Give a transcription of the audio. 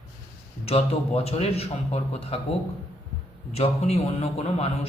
যত বছরের সম্পর্ক থাকুক, যখনই অন্য কোনো মানুষ।